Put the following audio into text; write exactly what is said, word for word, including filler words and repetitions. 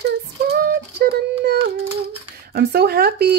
Just want you to know I'm so happy.